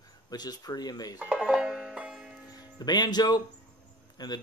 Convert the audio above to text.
which is pretty amazing. The banjo and the